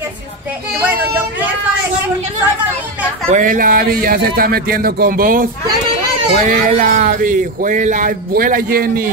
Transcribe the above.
Si usted, bueno, yo pienso de que solo a mí me está. Fue la Abby, ya se está metiendo con vos. Fue la Abby, fue la Jenny.